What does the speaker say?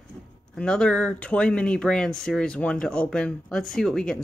Another Toymini Brand Series 1 to open. Let's see what we get in